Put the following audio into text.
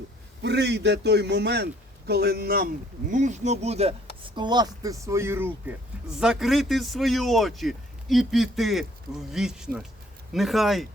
Прийде той момент, коли нам нужно буде скласти свої руки, закрити свої очі і піти в вічність. Нехай.